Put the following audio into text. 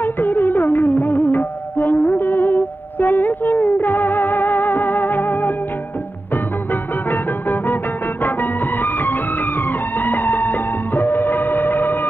சிறிதுமில்லை, எங்கே செல்கின்றாய்?